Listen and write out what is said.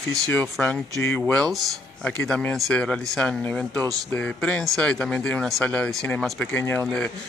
Edificio Frank G. Wells. Aquí también se realizan eventos de prensa y también tiene una sala de cine más pequeña donde